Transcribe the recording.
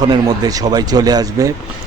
মধ্যে সবাই চলে আসবে।